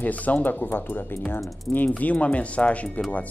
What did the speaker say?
Correção da curvatura peniana, me envie uma mensagem pelo WhatsApp.